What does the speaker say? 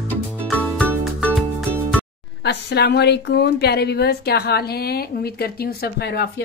अस्सलाम वालेकुम प्यारे व्यूअर्स, क्या हाल हैं? उम्मीद करती हूँ सब खैर आफियत।